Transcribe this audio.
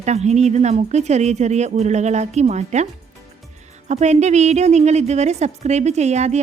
ഇനി ഇത് നമുക്ക് ചെറിയ ചെറിയ ഉരുളകളാക്കി മാറ്റാം. അപ്പോൾ എന്റെ വീഡിയോ നിങ്ങൾ ഇതുവരെ സബ്സ്ക്രൈബ് ചെയ്യാതെ